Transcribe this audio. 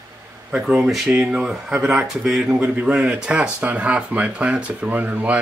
My grow machine, I'll have it activated. I'm going to be running a test on half of my plants if you're wondering why.